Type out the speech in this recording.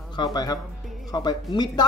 เข้าไปครับ เข้าไปมิดได้